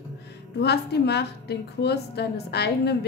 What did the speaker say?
Du hast die Macht, den Kurs deines eigenen